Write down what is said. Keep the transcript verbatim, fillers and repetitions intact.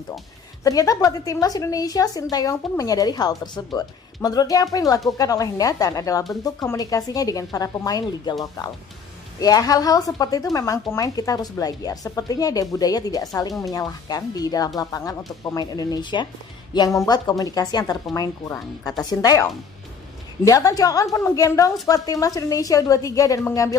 Ternyata pelatih timnas Indonesia Shin Tae-yong pun menyadari hal tersebut. Menurutnya apa yang dilakukan oleh Nathan adalah bentuk komunikasinya dengan para pemain liga lokal. Ya, hal-hal seperti itu memang pemain kita harus belajar. Sepertinya ada budaya tidak saling menyalahkan di dalam lapangan untuk pemain Indonesia yang membuat komunikasi antar pemain kurang, kata Shin Tae-yong. Nathan Tjoe-A-On pun menggendong skuad timnas Indonesia U dua puluh tiga dan mengambil